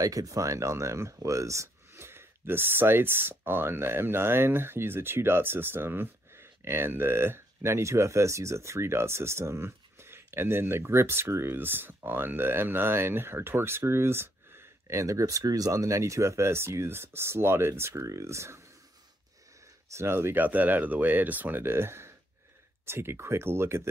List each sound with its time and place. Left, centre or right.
0.0 s speech: right
19.9 s speech: right